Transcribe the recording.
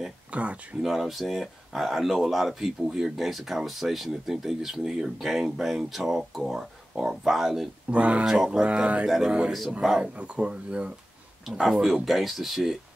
Got you. You know what I'm saying? I know a lot of people hear Gangster Conversation and think they just finna hear gang bang talk or violent, you know, talk like that, but that ain't what it's about. Of course, yeah. I feel gangster shit.